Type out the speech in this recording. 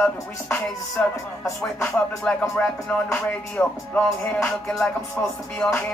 It, we should change the subject. I sway the public like I'm rapping on the radio. Long hair looking like I'm supposed to be on game.